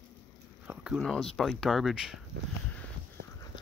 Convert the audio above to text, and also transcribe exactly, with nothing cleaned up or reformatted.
Fuck, who knows? It's probably garbage.